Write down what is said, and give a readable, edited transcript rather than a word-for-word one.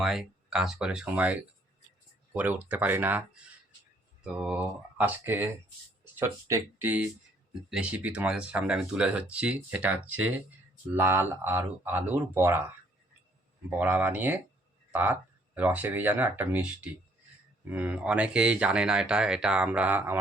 কাজ করে সময় করে উঠতে পারি না। তো আজকে ছোট্ট একটি রেসিপি তোমাদের সামনে আমি তুলে ধরছি, সেটা হচ্ছে লাল আলুর বড়া। বড়া বানিয়ে তার রসে ভেজানো একটা মিষ্টি। অনেকেই জানে না এটা। এটা আমরা।